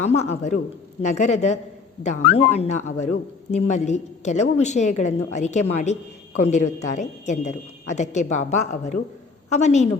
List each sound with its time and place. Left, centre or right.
0.0 s a woman's voice: left